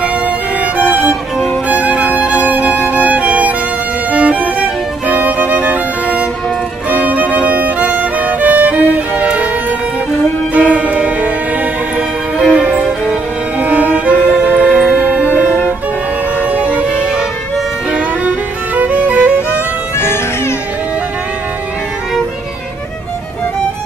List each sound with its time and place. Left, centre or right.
0.6 s violin: right
1.7 s music: right
10.5 s music: right
12.5 s music: right
18.8 s music: right
20.0 s music: left